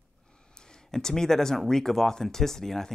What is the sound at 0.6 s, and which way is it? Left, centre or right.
Speech, centre.